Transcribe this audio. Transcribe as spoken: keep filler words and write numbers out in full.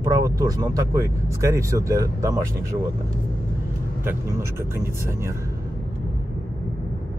Справа тоже, но он такой, скорее всего, для домашних животных. Так, немножко кондиционер.